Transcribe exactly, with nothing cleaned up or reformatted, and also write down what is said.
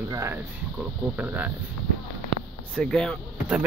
Pendrive, colocou o pendrive. Você ganha também.